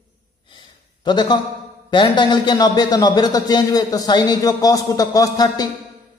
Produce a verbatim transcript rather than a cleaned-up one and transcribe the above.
ତ ଦେଖ parent angle କିଏ ନବେ ତ ନବେରେ ତ ଚେଞ୍ଜ ହୁଏ ତ ସାଇନ୍ ହେଇଯିବ କସ୍କୁ ତ କସ୍ ଥାର୍ଟି।